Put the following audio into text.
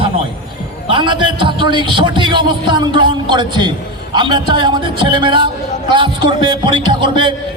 নয়, বাংলাদেশ ছাত্রলীগ সঠিক অবস্থান গ্রহণ করেছে। আমরা চাই আমাদের ছেলেমেয়েরা ক্লাস করবে, পরীক্ষা করবে।